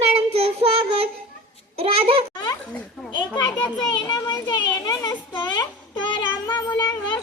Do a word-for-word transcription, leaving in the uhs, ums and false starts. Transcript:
मॅडमचं स्वागत राधा. एखाद्याचं येणं म्हणजे येणं नसतं, तर आम्हा मुलांवर.